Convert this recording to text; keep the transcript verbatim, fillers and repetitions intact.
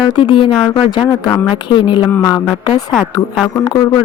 দিয়ে নেওয়ার পর জানো তো আমরা খেয়ে নিলাম মা বাটা ছাতু। এখন করবো।